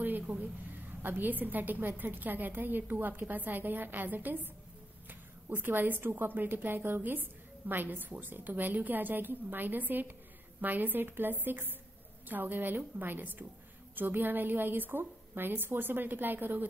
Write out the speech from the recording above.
लिखोगे। अब ये सिंथेटिक मेथड क्या कहता है, ये 2 आपके पास आएगा यहाँ as it is, उसके बाद इस 2 को आप मल्टीप्लाई करोगे इस -4 से, तो वैल्यू क्या आ जाएगी -8, -8 प्लस 6 क्या हो गया वैल्यू -2। जो भी यहाँ वैल्यू आएगी इसको -4 से मल्टीप्लाई करोगे।